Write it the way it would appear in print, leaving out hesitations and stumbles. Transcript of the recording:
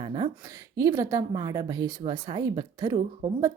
ಈ ವ್ರತ ಮಾಡ ಬಯಸುವ ಸಾಯಿ ಭಕ್ತರು 9.